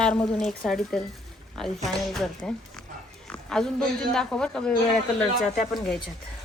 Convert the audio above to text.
चारमधून एक साडी तर आधी फायनल करते. अजून दोन तीन दाखवा बरं का वेगवेगळ्या कलरच्या, त्या पण घ्यायच्यात.